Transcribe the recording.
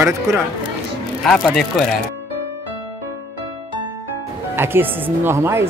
Para decorar. Ah, para decorar. Aqui esses normais.